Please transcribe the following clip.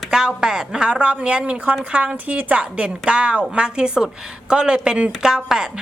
98 นะคะ รอบนี้แอดมินค่อนข้างที่จะเด่น 9 มากที่สุด ก็เลยเป็น 98